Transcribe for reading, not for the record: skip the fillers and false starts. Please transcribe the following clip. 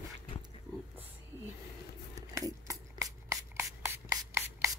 Let's see.